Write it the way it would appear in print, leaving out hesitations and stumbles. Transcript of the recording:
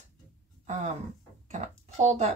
Kind of pull that